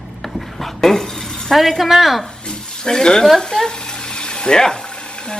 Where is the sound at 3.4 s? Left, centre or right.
Centre.